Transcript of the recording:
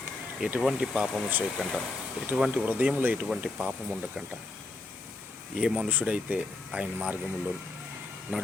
ఎటువంటి పాపము చేయకంట, ఎటువంటి హృదయంలో ఎటువంటి పాపం ఉండకంట. ఏ మనుషుడైతే ఆయన మార్గంలో.